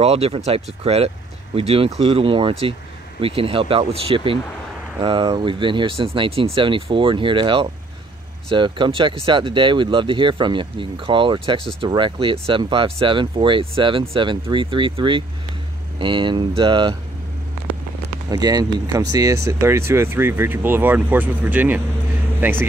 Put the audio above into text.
All different types of credit. We do include a warranty. We can help out with shipping. We've been here since 1974 and here to help. So come check us out today. We'd love to hear from you. You can call or text us directly at 757-487-7333. And again, you can come see us at 3203 Victory Boulevard in Portsmouth, Virginia. Thanks again.